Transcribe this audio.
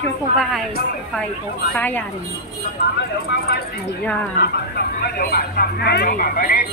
Ko guys, ukay ukayan. Ayan. Dami.